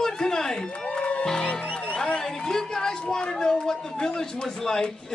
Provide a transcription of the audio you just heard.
Tonight? All right, if you guys want to know what the village was like.